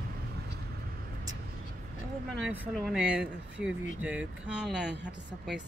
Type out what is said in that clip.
A woman I follow on here, a few of you do, Carla had a Subway.